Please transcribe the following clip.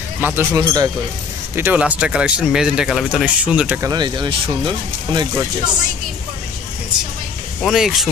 মাত্র 1600 টাকা করে। তো এটাও লাস্টটা collection, magenta colour ভিতরে অনেক সুন্দর একটা কালার, এই যে অনেক সুন্দর, অনেক গর্জিয়াস, অনেক সুন্দর।